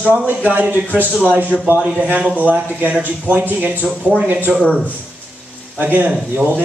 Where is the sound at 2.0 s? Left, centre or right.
Right.